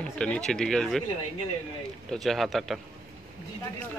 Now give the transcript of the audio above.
এটা নিচের দিকে আসবে। এটা হচ্ছে হাতাটা।